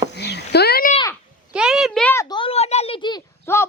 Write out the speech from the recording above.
જોયું ને કેવી બે ધોલ ઓર્ડર લીધી. જો.